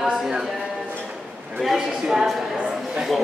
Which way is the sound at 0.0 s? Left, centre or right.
Centre.